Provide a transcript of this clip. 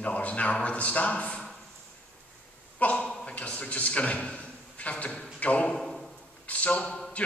An hour worth of stuff. Well, I guess they're just gonna have to go sell,